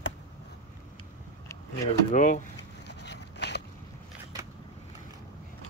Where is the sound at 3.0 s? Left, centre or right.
Left.